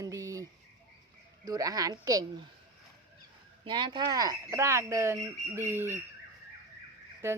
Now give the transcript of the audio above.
ดี ดูดอาหารเก่ง นะถ้ารากเดินดี เดิน